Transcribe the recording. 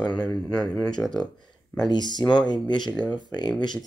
Non ha nemmeno giocato malissimo, e invece.